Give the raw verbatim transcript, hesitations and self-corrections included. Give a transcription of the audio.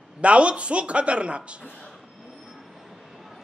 દાઉદ શું ખતરનાક છે?